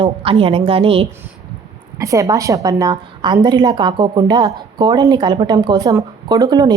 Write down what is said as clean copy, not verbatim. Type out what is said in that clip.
అని అనగానే, శభాష్ అపర్ణ, అందరిలా కాకోకుండా కోడల్ని కలపటం కోసం కొడుకులు.